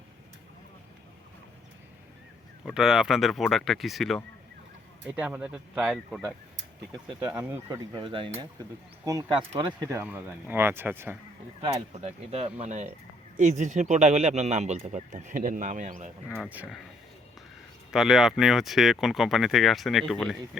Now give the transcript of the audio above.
ওটা আপনাদের প্রোডাক্টটা কি ছিল? এটা আমাদের একটা ট্রায়াল প্রোডাক্ট, ঠিক আছে। এটা আমিও সঠিকভাবে জানি না, শুধু কোন কাজ করে সেটা আমরা জানি। ও আচ্ছা আচ্ছা। এটা ট্রায়াল প্রোডাক্ট, এটা মানে এই জিনিসের প্রোডাক্ট হলে আপনার নাম বলতে পারতাম, এটার নামে আমরা এখন। আচ্ছা, তাহলে আপনি হচ্ছে কোন কোম্পানি থেকে আসছেন একটু বলি।